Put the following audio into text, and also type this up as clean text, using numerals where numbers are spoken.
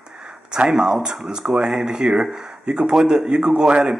Timeout. Let's go ahead here. You could go ahead and